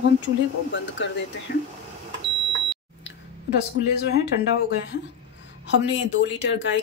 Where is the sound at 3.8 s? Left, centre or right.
Left.